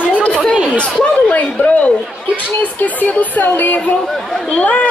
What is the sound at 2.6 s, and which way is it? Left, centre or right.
A woman's voice, left.